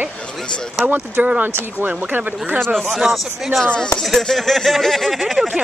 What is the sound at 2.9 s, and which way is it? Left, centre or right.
Speech, centre.